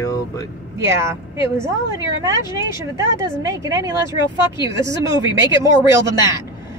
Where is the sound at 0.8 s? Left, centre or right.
Centre.